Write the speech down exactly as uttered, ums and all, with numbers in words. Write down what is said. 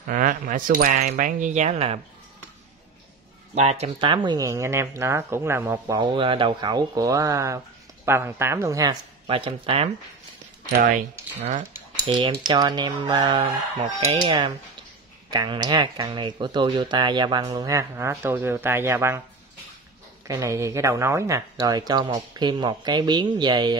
Đó, mã số ba em bán với giá là ba trăm tám mươi ngàn anh em. Đó cũng là một bộ đầu khẩu của ba phần tám luôn ha, ba trăm tám mươi. Rồi đó thì em cho anh em một cái cần này ha, cần này của Toyota Gia Băng luôn ha. Đó, Toyota Gia Băng. Cái này thì cái đầu nối nè, rồi cho một thêm một cái biến về.